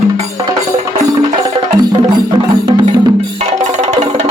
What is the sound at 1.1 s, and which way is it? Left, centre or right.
Music, centre.